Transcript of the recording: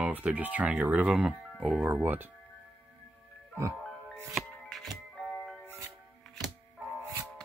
If they're just trying to get rid of them or what. Huh.